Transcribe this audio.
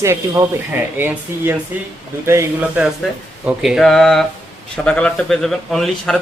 Active হবে? হ্যাঁ, ANC ENC দুটাই এগুলোতে আছে। এটা সাদা কালারটা পেয়ে যাবেন অনলি।